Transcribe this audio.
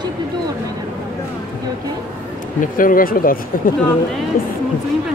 De două ori ne rugat. E ok? Ne putem ruga și o dată. Doamne, îți mulțumim.